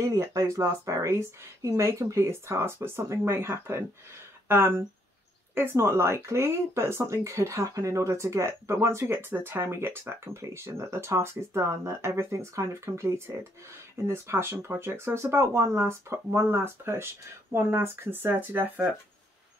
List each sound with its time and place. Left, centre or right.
0.1 s speech: right